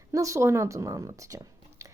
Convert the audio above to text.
Nasıl oynandığını anlatacağım.